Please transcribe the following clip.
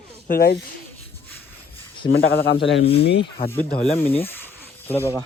तर guys, cement टाकायचं काम चालू आहे. मी हातबीत धावल्या मी. थोडं बघा.